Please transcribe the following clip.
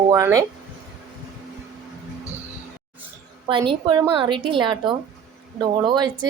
പോവാണ്. പനി ഇപ്പോഴും മാറിയിട്ടില്ല കേട്ടോ. ഡോളോ കഴിച്ച്.